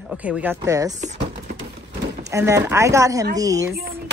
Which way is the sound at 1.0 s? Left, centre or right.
Centre.